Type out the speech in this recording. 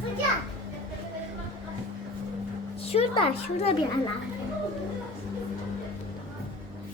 Şurada, şurada bir yerlerde.